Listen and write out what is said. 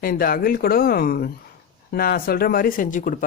இந்த அகில் கூட நான் சொல்கிற மாதிரி செஞ்சு கொடுப்பா.